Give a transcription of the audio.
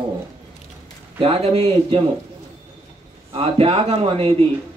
త్యాగమే యజ్ఞము. ఆ త్యాగము అనేది.